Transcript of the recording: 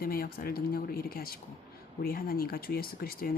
믿음의 역사를 능력으로 이루게 하시고 우리 하나님과 주 예수 그리스도의.